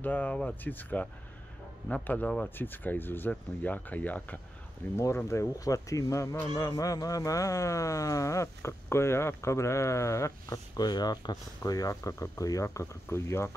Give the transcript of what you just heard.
Ova cicka, napada ova cicka izuzetno jaka, jaka, ali moram da je uhvatim, ma, ma, ma, ma, ma, ma, kako je jaka, bre, kako je jaka, kako je jaka, kako je jaka, kako je jaka.